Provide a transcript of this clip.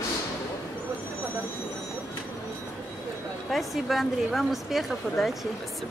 Спасибо, Андрей. Вам успехов, удачи. Спасибо.